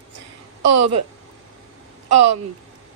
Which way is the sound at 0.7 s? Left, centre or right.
Right.